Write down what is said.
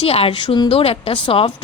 আর সুন্দর একটা সফট।